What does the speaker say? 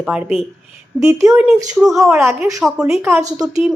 পারবে। দ্বিতীয় ইনিংস শুরু হওয়ার আগে সকলেই কার্যত টিম।